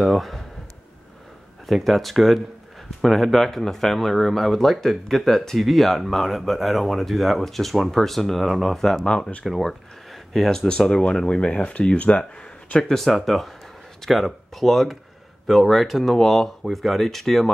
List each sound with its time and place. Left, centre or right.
0.0 s speech: centre
1.7 s speech: centre
9.0 s speech: left
9.5 s speech: centre
10.9 s speech: centre
12.8 s speech: centre